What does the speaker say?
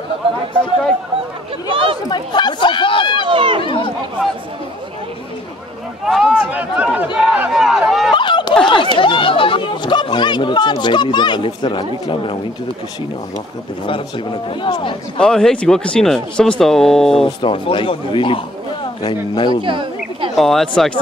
I hammered it so badly that I left the rugby club and I went to the casino. I rocked up at home at 7 o'clock this morning. Oh, hectic. What casino? Silver Star or... Silver Star. They nailed me. Oh, that sucks.